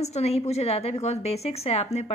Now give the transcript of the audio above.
तो नहीं पूछे जाते because basics है, आपने।